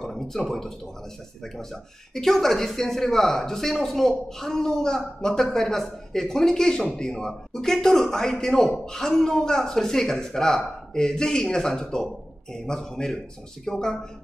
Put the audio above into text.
この3つのポイントをちょっとお話しさせていただきました。今日から実践すれば、女性のその反応が全く変わります。コミュニケーションっていうのは、受け取る相手の反応がそれ成果ですから、ぜひ皆さんちょっと、まず褒める、そして共感。